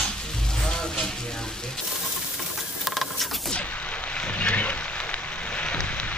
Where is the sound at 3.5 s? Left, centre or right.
Left.